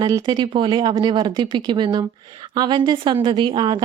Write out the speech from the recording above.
മണൽത്തരി പോലെ അവനെ വർദ്ധിപ്പിക്കുമെന്നും അവന്റെ സന്തതി.